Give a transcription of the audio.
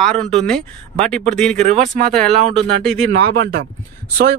Are ఉంటుంది. But ఇప్పుడు దీనికి రివర్స్ మాత్రం ఎలా ఉంటుందంటే ఇది నాబ్ అంటాం. సో.